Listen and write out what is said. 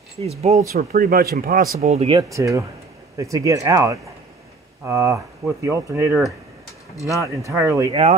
These bolts were pretty much impossible to get out with the alternator not entirely out.